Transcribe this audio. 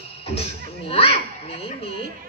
หมี หมี หมี